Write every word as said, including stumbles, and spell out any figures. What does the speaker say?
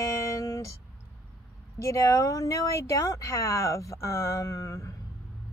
And, you know, no, I don't have, um,